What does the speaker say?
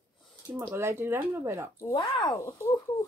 तिमीहरूको लाइटिङ राम्रो भएर। वाउ।